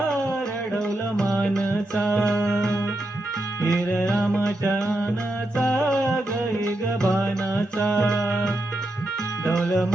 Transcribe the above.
रडवलं मानचा, येर रामाच्या नाचा गई ग बाणाचा, डौल.